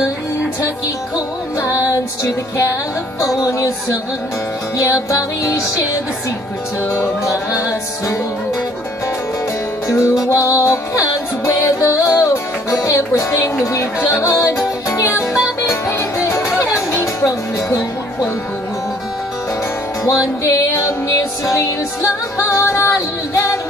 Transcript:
Kentucky coal mines to the California sun. Yeah, Bobby shared the secrets of my soul. Through all kinds of weather, for everything that we've done. Yeah, Bobby, baby, kept me from the cold. One day up near Salinas, Lord, I let him.